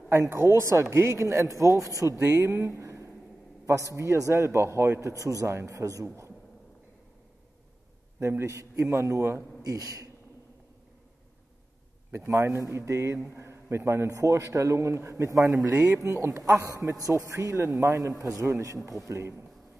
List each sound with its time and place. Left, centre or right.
0.1 s a man's voice: right
2.1 s a man's voice: right
8.2 s a man's voice: right
12.3 s a man's voice: right
19.0 s a man's voice: right